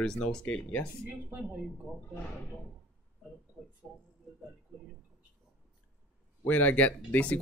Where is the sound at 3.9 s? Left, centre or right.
Centre.